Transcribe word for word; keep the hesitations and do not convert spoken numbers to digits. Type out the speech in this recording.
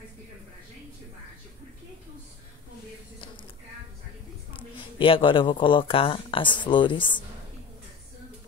E agora eu vou colocar as flores.